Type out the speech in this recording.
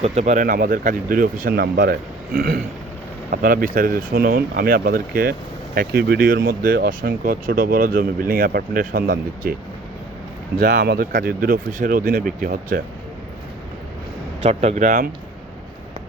করতে পারেন আমাদের কাজীরদুরি অফিসের নাম্বারে। আপনারা বিস্তারিত শুনুন। আমি আপনাদেরকে একই ভিডিওর মধ্যে অসংখ্য ছোট বড় জমি, বিল্ডিং, অ্যাপার্টমেন্টের সন্ধান দিচ্ছি, যা আমাদের কাজীরদুরি অফিসের অধীনে বিক্রি হচ্ছে। চট্টগ্রাম।